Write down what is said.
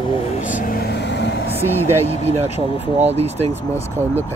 Wars. See that ye be not troubled, for all these things must come to pass.